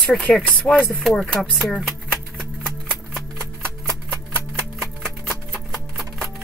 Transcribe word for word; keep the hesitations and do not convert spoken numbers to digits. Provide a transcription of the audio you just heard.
For kicks, why is the Four of Cups here?